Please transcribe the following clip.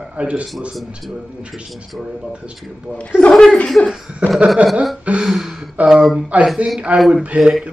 I just listened to an interesting story about the history of blimps. I think I would pick